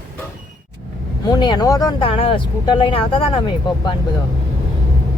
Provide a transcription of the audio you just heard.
હું નેનો હતો ને તાણે સ્કૂટર લઈને આવતા હતા ને અમે, પપ્પા ને બધો.